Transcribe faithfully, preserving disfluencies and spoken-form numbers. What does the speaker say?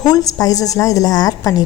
Whole ஸ்பைசஸ்லாம் இதில் add பண்ணி.